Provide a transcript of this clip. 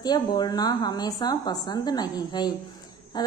போல்னா ஹமேசா Basant Nahi high.